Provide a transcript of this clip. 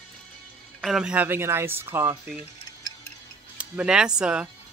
And I'm having an iced coffee. Manassa